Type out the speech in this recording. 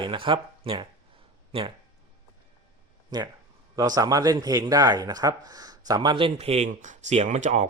นะครับ เนี่ย เราสามารถเล่นเพลงได้นะครับ สามารถเล่นเพลงเสียงมันจะออก